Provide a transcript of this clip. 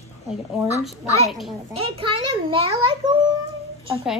Like an orange? It kind of smells like orange. Okay.